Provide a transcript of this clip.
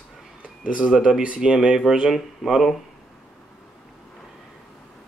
This is the WCDMA version model.